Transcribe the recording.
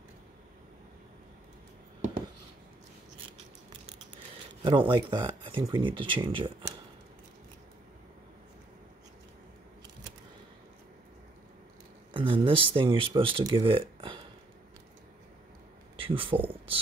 I don't like that. I think we need to change it. And then this thing, you're supposed to give it two folds.